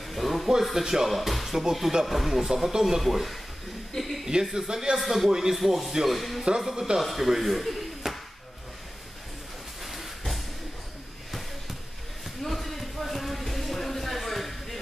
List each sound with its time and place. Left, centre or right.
0.0 s music: centre
0.7 s speech: centre
1.1 s speech: centre
3.0 s speech: centre
5.3 s speech: centre
5.6 s speech: centre
8.0 s a sound: centre
9.8 s a sound: centre
12.4 s a sound: centre